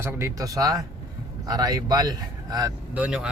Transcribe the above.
Pasok dito sa arrival at doon yung